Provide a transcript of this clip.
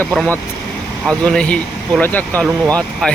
प्रमाणात अजूनही पुलाच्या खालून वाहत आहे.